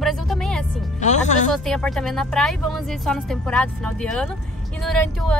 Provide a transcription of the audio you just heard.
Brasil também é assim. As pessoas têm apartamento na praia e vão às vezes só nas temporadas, final de ano, e durante o